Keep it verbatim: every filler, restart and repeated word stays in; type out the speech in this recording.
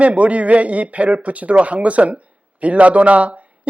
머리 위에 이 패를 붙이도록 한 것은 빌라도나.